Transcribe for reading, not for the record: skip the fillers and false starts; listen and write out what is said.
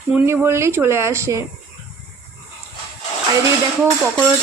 মুন্নি বললেই চলে আসে। আর এদিকে দেখো পকোড়া।